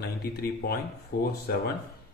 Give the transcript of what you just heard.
93.47.